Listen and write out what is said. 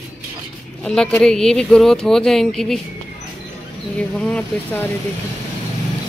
अल्लाह करे ये भी ग्रोथ हो जाए इनकी भी। ये वहाँ पे सारे देखें।